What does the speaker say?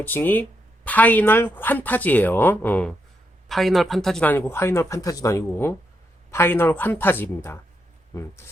명칭이 파이널 환타지예요. 파이널 판타지도 아니고 화이널 판타지도 아니고 파이널 환타지입니다.